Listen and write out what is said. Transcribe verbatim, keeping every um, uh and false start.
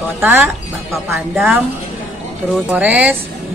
Kota, Bapak Pangdam, terus Polres.